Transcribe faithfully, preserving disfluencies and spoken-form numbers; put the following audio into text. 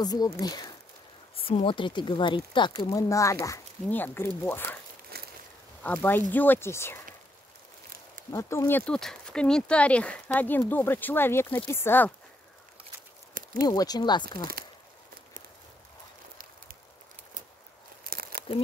Злобный смотрит и говорит, так им и надо, нет грибов. Обойдетесь. А то мне тут в комментариях один добрый человек написал. Не очень ласково.